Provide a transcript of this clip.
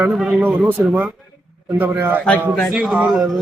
ഇവിടെയുള്ള ഓരോ സിനിമ എന്താ പറയാ.